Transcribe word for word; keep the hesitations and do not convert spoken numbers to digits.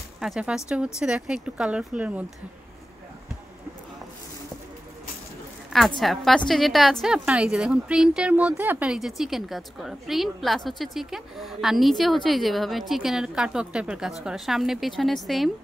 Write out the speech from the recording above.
আচ্ছা, ফার্স্টে হচ্ছে দেখা একটু কালারফুলের মধ্যে। আচ্ছা, ফার্স্টে যেটা আছে আপনার এই যে দেখুন প্রিন্টের মধ্যে আপনার এই যে চিকেন কাজ করা, প্রিন্ট প্লাস হচ্ছে চিকেন, আর নিচে হচ্ছে এই যেভাবে চিকেনের কাটওয়ার্ক টাইপের কাজ করা, সামনে পেছনে সেম।